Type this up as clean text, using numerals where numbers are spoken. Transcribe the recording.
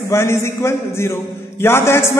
1 is equal 0, या तो x।